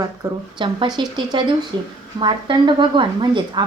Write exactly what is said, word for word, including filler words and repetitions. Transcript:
करू. चंपाषष्ठीच्या दिवशी मार्तंड भगवान म्हणजेच.